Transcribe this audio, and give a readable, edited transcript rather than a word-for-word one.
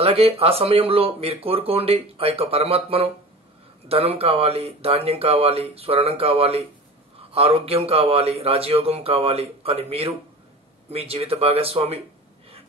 అలాగే ఆ సమయంలో మీరు కోరుకోండి ఆ యొక్క పరమాత్మను, ధనం కావాలి, ధాన్యం కావాలి, స్వర్ణం కావాలి, ఆరోగ్యం కావాలి, రాజయోగం కావాలి అని మీరు, మీ జీవిత భాగస్వామి,